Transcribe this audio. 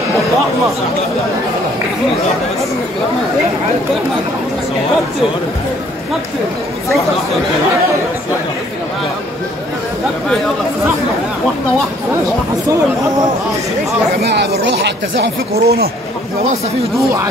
واحدة واحدة. يا جماعة بالراحة، التزاحم في كورونا، يا في هدوء.